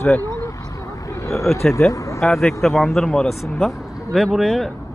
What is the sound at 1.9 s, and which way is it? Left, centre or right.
Vehicle, left.